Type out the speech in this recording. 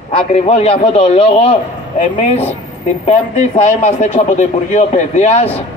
Ακριβώς για αυτόν τον λόγο, εμείς την Πέμπτη θα είμαστε έξω από το Υπουργείο Παιδείας.